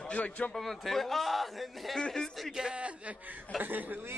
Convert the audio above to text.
Just like jump up on the table. We're all in this together.